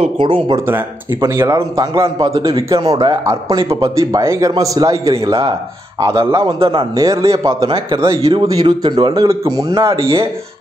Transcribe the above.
கொடுமைப்படுத்தினேன். இப்போ நீங்கள் எல்லாரும் தங்கலான்னு பார்த்துட்டு விக்ரமோட அர்ப்பணிப்பை பற்றி பயங்கரமாக சிலாய்க்கிறீங்களா? அதெல்லாம் வந்து நான் நேர்லேயே பார்த்தேன். கிட்டத்தட்ட 20-22 வருடங்களுக்கு முன்னாடியே.